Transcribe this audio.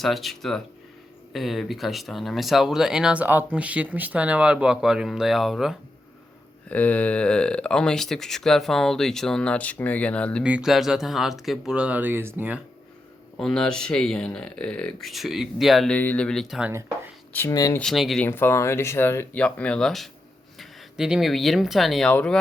Mesela çıktılar. Birkaç tane. Mesela burada en az 60-70 tane var bu akvaryumda yavru. Ama işte küçükler falan olduğu için onlar çıkmıyor genelde. Büyükler zaten artık hep buralarda geziniyor. Onlar şey yani küçük diğerleriyle birlikte hani çimlerin içine gireyim falan öyle şeyler yapmıyorlar. Dediğim gibi 20 tane yavru.